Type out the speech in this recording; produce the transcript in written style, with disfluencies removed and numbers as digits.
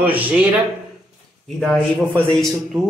Nojeira. E daí vou fazer isso tudo.